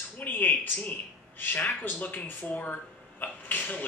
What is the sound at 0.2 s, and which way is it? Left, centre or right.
Speech, left.